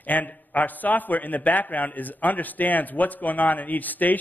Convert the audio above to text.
And our software in the background understands what's going on in each station.